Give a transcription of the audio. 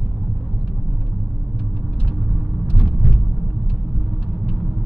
(no speech)